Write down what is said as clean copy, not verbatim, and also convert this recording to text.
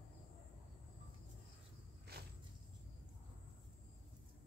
(no speech)